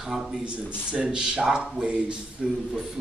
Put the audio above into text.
Companies and send shockwaves through the